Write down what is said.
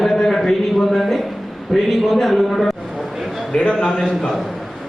Training ఉందండి, training ఉంది. అందులో date of nomination కాదు.